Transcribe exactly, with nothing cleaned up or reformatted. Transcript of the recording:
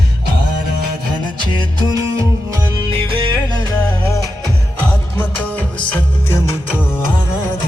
ఆరాధన చేతును అన్ని వేళలా, ఆత్మతో సత్యముతో ఆరాధి.